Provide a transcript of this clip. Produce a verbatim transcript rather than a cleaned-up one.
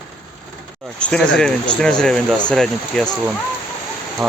Так, чотирнадцять гривень, чотирнадцять гривень, да, середній такий асалон.